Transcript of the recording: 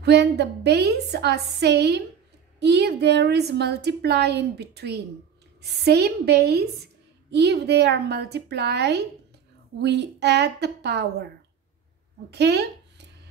When the base are same, if there is multiply in between, same base, if they are multiply, we add the power. Okay?